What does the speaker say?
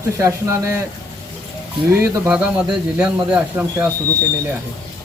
शासनाने विविध भागामध्ये, जिल्ह्यांमध्ये आश्रमशाळा सुरू केलेल्या आहे.